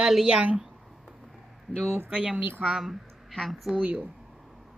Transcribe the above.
ได้หรือยัง ดูก็ยังมีความหางฟูอยู่